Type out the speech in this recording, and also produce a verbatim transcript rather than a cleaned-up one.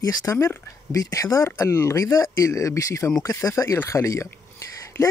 يستمر بإحضار الغذاء بصفة مكثفة إلى الخلية.